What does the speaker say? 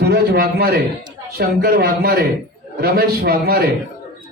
Suraj Waghmare, Shankar Waghmare, Ramesh Waghmare.